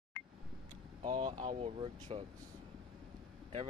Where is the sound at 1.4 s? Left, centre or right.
Right.